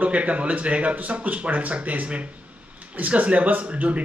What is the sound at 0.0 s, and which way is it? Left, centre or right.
Speech, right.